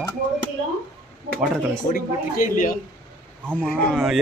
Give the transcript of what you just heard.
Water colours. Coding போட்டிருக்கே இல்லையா? ஆமாம்.